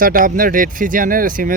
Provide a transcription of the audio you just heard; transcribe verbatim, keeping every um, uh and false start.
আপনার রেড ফিজিয়ানের সিমেন।